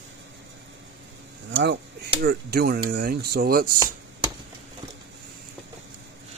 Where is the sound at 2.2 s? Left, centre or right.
Right.